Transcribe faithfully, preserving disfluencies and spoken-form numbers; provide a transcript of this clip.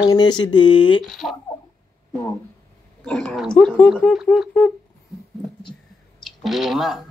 Ini si Di. Hmm. Hup, hup, hup, hup, hup. Lima.